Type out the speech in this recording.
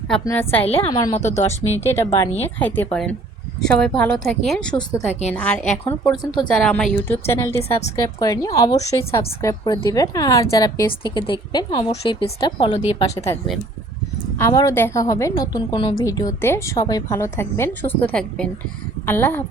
আপনারা চাইলে আমার মতো 10 মিনিটে এটা বানিয়ে খাইতে পারেন। সবাই ভালো থাকেন, সুস্থ থাকেন। আর এখন পর্যন্ত যারা আমার ইউটিউব চ্যানেলটি সাবস্ক্রাইব করেনি অবশ্যই সাবস্ক্রাইব করে দিবেন। আর যারা পেজ থেকে দেখবেন অবশ্যই পেজটা ফলো দিয়ে পাশে থাকবেন। আবারও দেখা হবে নতুন কোনো ভিডিওতে। সবাই ভালো থাকবেন, সুস্থ থাকবেন। আল্লাহ।